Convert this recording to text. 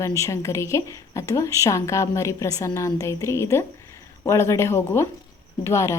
ಬನಶಂಕರಿಗೆ ಅಥವಾ ಶಾಕಾಂಬರಿ ಪ್ರಸನ್ನ ಅಂತ ಐತ್ರಿ. ಇದು ಒಳಗಡೆ ಹೋಗುವ ದ್ವಾರ.